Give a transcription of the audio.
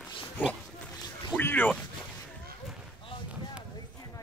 What are you doing?